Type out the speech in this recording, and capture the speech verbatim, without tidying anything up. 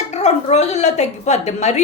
రెండు రోజుల్లో తగ్గిపోద్ది. మరీ.